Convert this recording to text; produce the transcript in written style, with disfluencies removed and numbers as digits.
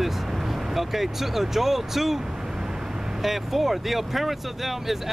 This. Okay, Joel 2 and 4. The appearance of them is